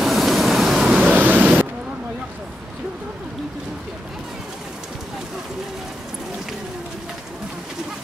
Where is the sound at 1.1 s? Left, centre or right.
Right.